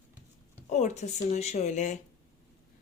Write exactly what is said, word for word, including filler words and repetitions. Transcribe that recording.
Ortasına şöyle.